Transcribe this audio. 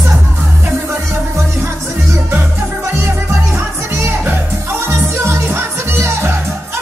Everybody, everybody, hands in the air. Everybody, everybody, hands in the air. I want to see all the hands in the air.